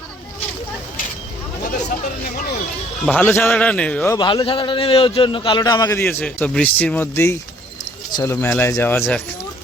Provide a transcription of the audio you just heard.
ভালো ছাতাটা নেবে, ও ভালো ছাতাটা নেবে, ওর জন্য কালোটা আমাকে দিয়েছে। তো বৃষ্টির মধ্যেই চলো মেলায় যাওয়া যাক।